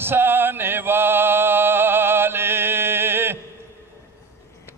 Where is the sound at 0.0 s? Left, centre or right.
Right.